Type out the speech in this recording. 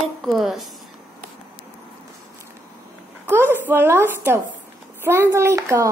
Goose. Good follows the friendly.